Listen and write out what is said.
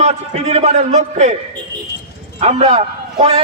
বিনির্মাণের লক্ষ্যে আমরা কয়েক।